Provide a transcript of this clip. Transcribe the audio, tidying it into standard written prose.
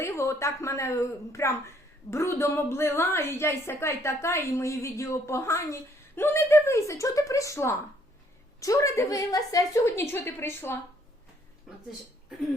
Отак мене прям брудом облила, і я й сяка, і така, і мої відео погані. Ну не дивися, чого ти прийшла? Вчора дивилася, а сьогодні чого ти прийшла? Це ж.